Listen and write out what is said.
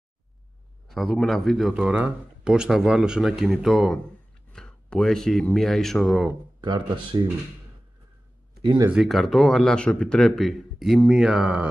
Θα δούμε ένα βίντεο τώρα πώς θα βάλω σε ένα κινητό που έχει μία είσοδο κάρτα SIM, είναι δίκαρτο αλλά σου επιτρέπει ή μία.